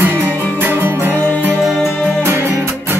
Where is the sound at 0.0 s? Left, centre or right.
Right.